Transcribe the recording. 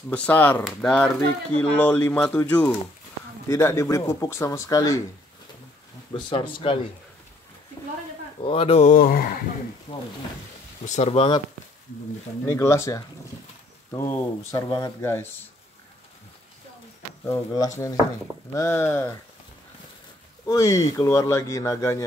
Besar dari kilo 57. Tidak diberi pupuk sama sekali. Besar sekali. Waduh. Besar banget. Ini gelas ya. Tuh, besar banget guys. Tuh, gelasnya di sini. Nah. Wih, keluar lagi naganya.